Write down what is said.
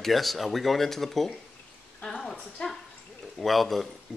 Guess, are we going into the pool? I know, it's a temp. Well, the